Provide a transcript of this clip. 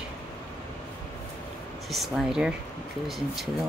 It's a slider. It goes into the